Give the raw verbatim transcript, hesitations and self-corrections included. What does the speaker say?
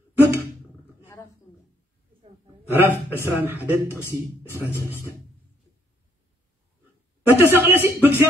በቃ ምዕራፍ ዕስራን ሓደን ጥቕሲ ዕስራን ሰለስተን እተሰቕለሲ።